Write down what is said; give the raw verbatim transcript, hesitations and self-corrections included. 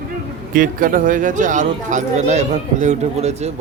Cake কাটা হয়ে গেছে, আরও থাকবে না, এবার কোলে উঠে পড়েছে।